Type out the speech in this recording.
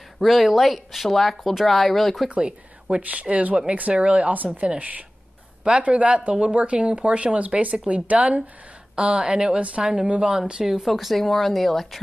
Really light, shellac will dry really quickly, which is what makes it a really awesome finish. But after that, the woodworking portion was basically done, and it was time to move on to focusing more on the electronics.